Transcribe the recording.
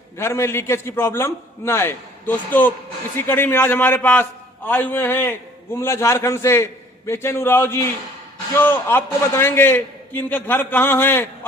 घर में लीकेज की प्रॉब्लम ना आए। दोस्तों, इसी कड़ी में आज हमारे पास आए हुए हैं गुमला झारखंड से बेचैन उरांव जी, जो आपको बताएंगे कि इनका घर कहाँ है।